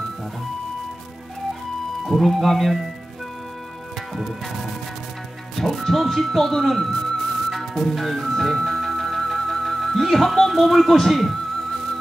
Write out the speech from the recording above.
따라 구름 가면 구름 따라 정처 없이 떠도는 우리의 인생, 이 한 번 머물 곳이.